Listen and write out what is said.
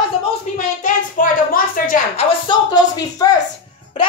Was supposed to be my intense part of Monster Jam. I was so close to be first. But